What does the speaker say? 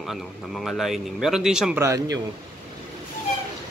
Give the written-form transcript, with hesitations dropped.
Ano, ng mga lining. Meron din siyang brand new.